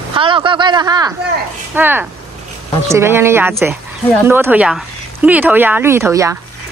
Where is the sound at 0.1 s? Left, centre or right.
Centre.